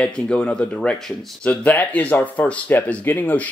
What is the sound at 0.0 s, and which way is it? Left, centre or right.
Speech, centre.